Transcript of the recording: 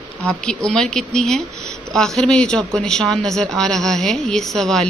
आपकी उम्र कितनी है? तो आखिर में ये जो आपको निशान नज़र आ रहा है, ये सवाल।